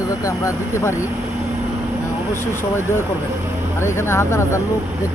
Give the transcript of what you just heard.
যাতে আমরা দিতে পারি, অবশ্যই সবাই দয়া করবেন। আর এখানে হাজার হাজার লোক।